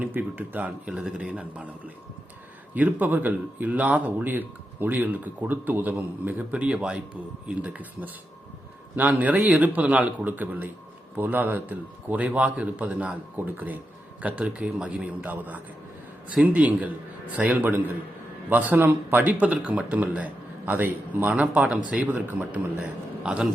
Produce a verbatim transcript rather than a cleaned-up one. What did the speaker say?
அனுப்பிவிட்டுத்தான் எழுதுகிறேன். அன்பானவர்களே, இருப்பவர்கள் இல்லாத ஊழியர் ஊழியர்களுக்கு கொடுத்து உதவும் மிகப்பெரிய வாய்ப்பு இந்த கிறிஸ்துமஸ். நான் நிறைய இருப்பதனால் கொடுக்கவில்லை, பொருளாதாரத்தில் குறைவாக இருப்பதனால் கொடுக்கிறேன். கர்த்தருக்கே மகிமை உண்டாவதாக. சிந்தியுங்கள், செயல்படுங்கள். வசனம் படிப்பதற்கு மட்டுமல்ல, அதை மனப்பாடம் செய்வதற்கு மட்டுமல்ல, அதன்.